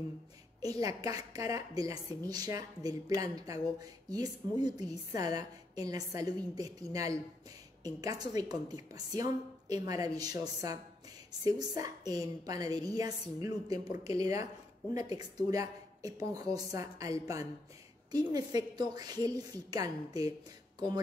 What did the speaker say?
Es la cáscara de la semilla del plántago y es muy utilizada en la salud intestinal. En casos de constipación es maravillosa. Se usa en panadería sin gluten porque le da una textura esponjosa al pan. Tiene un efecto gelificante, como